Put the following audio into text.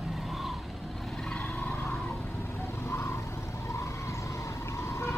(no speech)